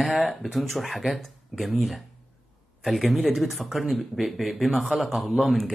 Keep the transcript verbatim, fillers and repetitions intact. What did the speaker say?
بتنشر حاجات جميلة، فالجميلة دي بتفكرني ب- ب- بما خلقه الله من.